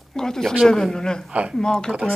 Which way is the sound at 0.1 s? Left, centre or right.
Centre.